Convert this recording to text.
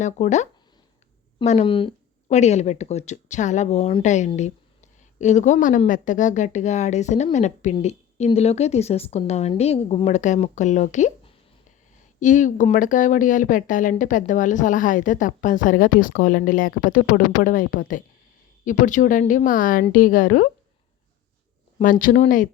కూడా మనం వడియాలు పెట్టుకోవచ్చు, చాలా బాగుంటాయండి. ఇదిగో మనం మెత్తగా గట్టిగా ఆడేసిన మినప్పిండి ఇందులోకే తీసేసుకుందామండి గుమ్మడికాయ ముక్కల్లోకి. ఈ గుమ్మడికాయ వడియాలు పెట్టాలంటే పెద్దవాళ్ళ సలహా అయితే తప్పనిసరిగా తీసుకోవాలండి, లేకపోతే పొడుం పొడుం అయిపోతాయి. ఇప్పుడు చూడండి, మా ఆంటీ గారు మంచి నూనె.